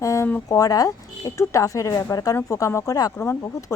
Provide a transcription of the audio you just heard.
করা একটু টাফের ব্যাপার, কারণ পোকামাকড়ের আক্রমণ বহুত।